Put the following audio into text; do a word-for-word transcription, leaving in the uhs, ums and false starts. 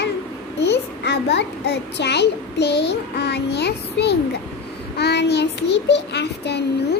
Is about a child playing on a swing. On a sleepy afternoon.